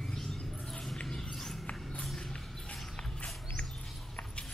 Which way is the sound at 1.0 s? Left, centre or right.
Centre.